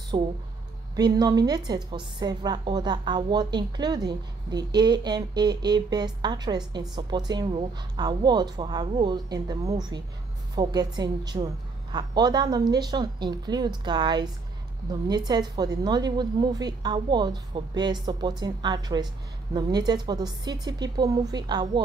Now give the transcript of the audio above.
Also been nominated for several other awards, including the AMAA Best Actress in Supporting Role Award for her role in the movie Forgetting June. Her other nominations include, guys, nominated for the Nollywood Movie Award for Best Supporting Actress, nominated for the City People Movie Award.